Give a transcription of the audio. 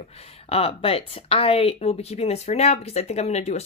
But I will be keeping this for now because I think I'm going to do a